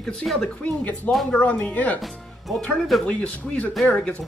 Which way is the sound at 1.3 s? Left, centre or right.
Left.